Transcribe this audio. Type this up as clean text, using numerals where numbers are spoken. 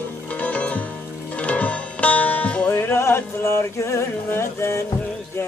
Boyratlar görmeden.